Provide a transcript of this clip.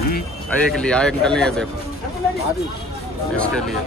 एक लिया अंकल ने, ये देखो इसके लिए।